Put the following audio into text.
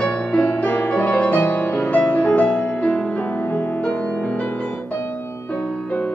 (no speech)